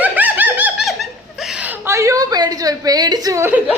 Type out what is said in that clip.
അയ്യോ, പേടിച്ചു പോയി, പേടിച്ചു പോയി.